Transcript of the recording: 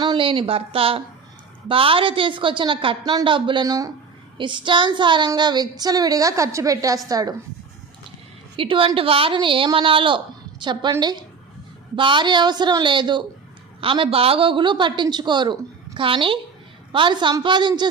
లేని భర్త భార్య తీసుకొచ్చిన కట్నం డబ్బులను ఇష్టానుసారంగా విచ్చలవిడిగా ఖర్చు పెట్టేస్తాడు. ఇటువంటి వారిని ఏమనాలో చెప్పండి. భార్య అవసరం లేదు, ఆమె బాగోగులు పట్టించుకోరు. కానీ వారు సంపాదించే